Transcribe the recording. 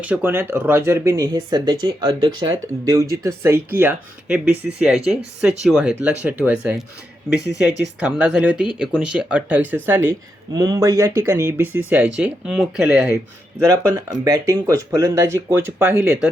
अध्यक्ष कोण आहेत? रॉजर बिनी हे सध्याचे अध्यक्ष आहेत. देवजित सैकिया हे BCCIचे सचिव आहेत, लक्षात ठेवायचं आहे. BCCIची स्थापना झाली होती 1928 साली. मुंबई या ठिकाणी BCCIचे मुख्यालय आहे. जर आपण बॅटिंग कोच, फलंदाजी कोच पाहिले तर.